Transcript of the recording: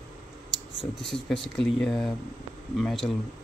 So this is basically a metal.